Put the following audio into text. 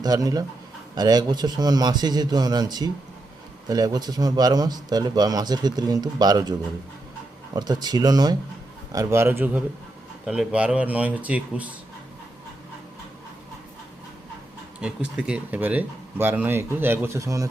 ধার নিলাম। আর এক বছর সমান মাসে যেহেতু আমরা আনছি, তাহলে এক বছর সমান 12 মাস, তাহলে মাসের ক্ষেত্রে কিন্তু 12 যোগ হবে, অর্থাৎ ছিল 9 আর 12 যোগ হবে, তাহলে 12 আর 9 হচ্ছে 21। 21 থেকে এবারে 12 9 21, এক বছর সমান।